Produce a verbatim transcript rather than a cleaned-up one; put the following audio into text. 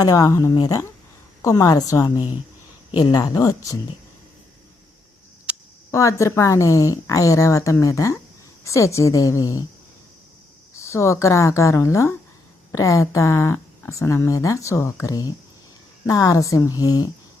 వాహనం మీద కుమారస్వామి ఇల్లాలు వచ్చింది. వజ్రపాణి ఐరావతం మీద శచీదేవి, సోకర ఆకారంలో ప్రేతాసనం మీద సోకరి, నారసింహి.